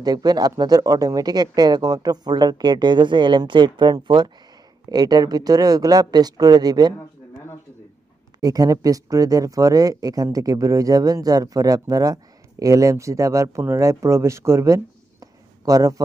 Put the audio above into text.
দেখবেন আপনাদের অটোমেটিক একটা এরকম একটা ফোল্ডার ক্রিয়েট হয়ে গেছে LMC 8.4। এটার ভিতরে ওইগুলা পেস্ট করে দিবেন। এখানে পেস্ট করে দেওয়ার পরে এখান থেকে বেরোয় যাবেন। যার পরে আপনারা এলএমসিতে আবার পুনরায় প্রবেশ করবেন। করার পর।